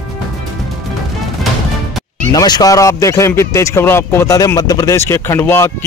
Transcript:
नमस्कार, आप देख रहे हैं एमपी तेज खबर। आपको बता दें, मध्य प्रदेश के खंडवा की।